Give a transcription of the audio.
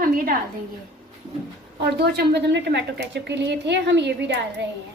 हम ये डाल देंगे। और 2 चम्मच हमने टमाटो केचप के लिए थे, हम ये भी डाल रहे हैं।